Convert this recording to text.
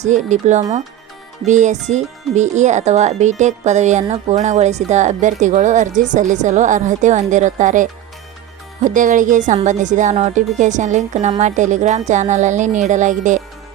Diploma, BSc, BE ಅಥವಾ BTech ಪದವಿಯನ್ನು ಪೂರ್ಣಗೊಳಿಸಿದ ಅಭ್ಯರ್ಥಿಗಳು ಅರ್ಜಿ ಸಲ್ಲಿಸಲು ಅರ್ಹತೆ ಹೊಂದಿರುತ್ತಾರೆ. ಹುದ್ದೆಗಳಿಗೆ ಸಂಬಂಧಿಸಿದ ನೋಟಿಫಿಕೇಶನ್ ಲಿಂಕ್ ನಮ್ಮ ಟೆಲಿಗ್ರಾಮ್ ಚಾನಲಲ್ಲಿ ನೀಡಲಾಗಿದೆ.